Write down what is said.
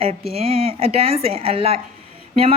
အပြင် အတန်းစဉ်အလိုက် မြန်မာ